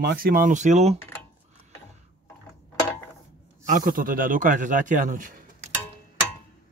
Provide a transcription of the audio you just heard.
Maximálnu silu. Ako to teda dokáže zatiahnuť?